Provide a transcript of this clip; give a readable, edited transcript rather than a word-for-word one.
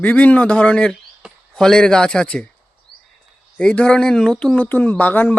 বিভিন্ন ধরনের ফলের গাছ আছে। এই ধরনের নতুন নতুন বাগান।